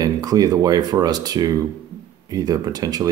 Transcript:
And clear the way for us to either potentially